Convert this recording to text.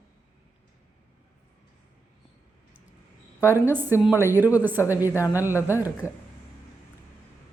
பாருங்கள், சிம்மில் 20% அனலில் தான் இருக்குது.